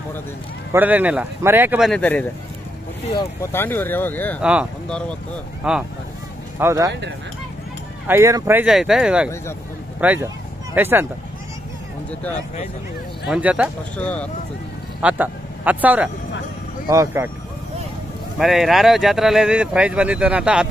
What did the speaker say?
ಕೊಡೋದೇನಿಲ್ಲ. ಮರಿ ಯಾಕೆ ಬಂದಿದ್ದಾರೆ ಇದು? ತಾಂಡಿವ್ರಿ ಯಾವಾಗ? ಹಾಂ. 160. ಹಾಂ, ಹೌದಾ? ಏನು ಪ್ರೈಸ್ ಐತೆ ಇವಾಗ? ಪ್ರೈಸ್ ಎಷ್ಟಂತ? ಒಂದು ಜೊತೆ. ಒಂದು ಜೊತೆ 10,000. Okay okay. మరి ಯಾರ್ಯಾವ ಜಾತ್ರೆಯಲ್ಲಿ ಪ್ರೈಸ್ ಬಂದಿದ್ದಾನಂತ.